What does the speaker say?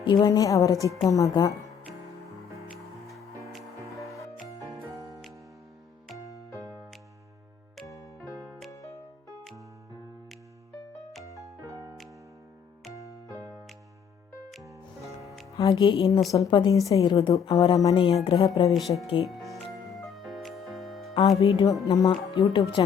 ಇವನೇ ಅವರ ಚಿಕ್ಕ ಮಗ. ಹಾಗೆ ಇನ್ನು ಸ್ವಲ್ಪ ದಿವಸ ಇರುವುದು ಅವರ ಮನೆಯ ಗೃಹ ಪ್ರವೇಶಕ್ಕೆ. ಆ ವಿಡಿಯೋ ನಮ್ಮ ಯೂಟ್ಯೂಬ್.